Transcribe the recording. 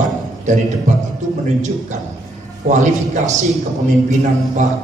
Dari debat itu menunjukkan kualifikasi kepemimpinan Pak.